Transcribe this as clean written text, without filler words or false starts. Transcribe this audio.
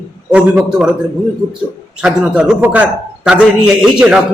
অবিভক্ত ভারতের ভূমিপুত্র, স্বাধীনতার রূপকার, তাদের নিয়ে এই যে।